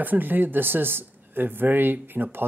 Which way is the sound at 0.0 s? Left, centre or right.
Right.